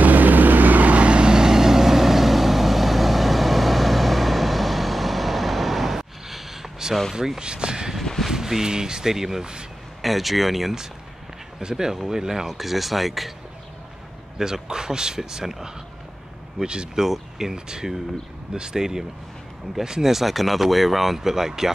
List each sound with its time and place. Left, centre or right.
0.0 s vehicle: right; by 7.0 s centre
7.2 s speech: centre
8.0 s speech: centre
8.3 s speech: centre
10.0 s speech: centre
14.4 s speech: centre
17.0 s speech: centre